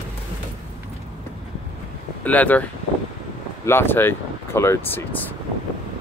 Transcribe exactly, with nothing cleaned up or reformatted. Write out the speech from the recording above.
Leather, latte coloured seats.